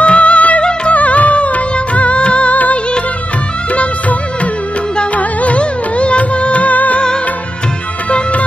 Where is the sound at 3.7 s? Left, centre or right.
Left.